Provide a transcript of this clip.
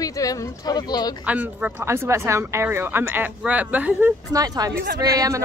What are you doing? Tell the vlog. I was about to say I'm Ariel. I'm at it's night time. It's 3 a.m. in the